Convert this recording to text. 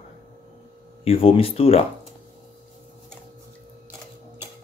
E vou misturar.